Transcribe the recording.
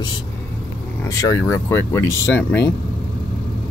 I'll show you real quick what he sent me.